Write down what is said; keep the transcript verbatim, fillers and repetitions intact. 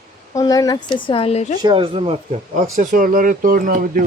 Onların aksesuarları. Şarjlı matkap. Aksesuarları tornavida.